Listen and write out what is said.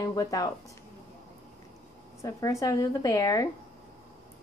Without. So first I'll do the bear.